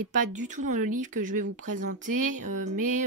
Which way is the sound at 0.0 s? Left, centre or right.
Right.